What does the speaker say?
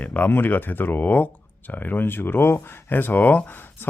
마무리가 되도록, 자, 이런 식으로 해서.